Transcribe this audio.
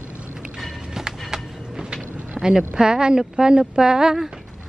Ano pa? Ano pa? Ano pa?